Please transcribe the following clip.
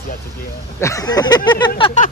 आ चुकी है।